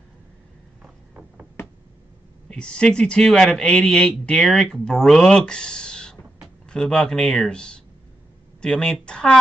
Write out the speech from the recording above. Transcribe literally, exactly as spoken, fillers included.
A sixty-two out of eighty-eight, Derrick Brooks for the Buccaneers. Dude, I mean, top.